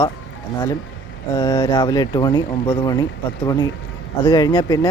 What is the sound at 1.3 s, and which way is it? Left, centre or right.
Speech, left.